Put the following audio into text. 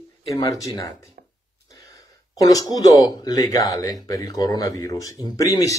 Emarginati. Con lo scudo legale per il coronavirus, in primis.